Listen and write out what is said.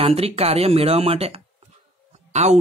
યાંત્રિક કાર્ય મેળવવા માટે આ.